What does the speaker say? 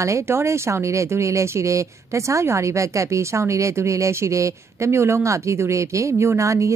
လည်း တောထဲရှောင်နေတဲ့သူတွေလည်းရှိတယ်။တခြားရွာတွေဘက်ကပ်ပြီးရှောင်နေတဲ့သူတွေလည်းရှိတယ်။တမြို့လုံးကပြည်သူတွေအပြင် မြို့နားနီး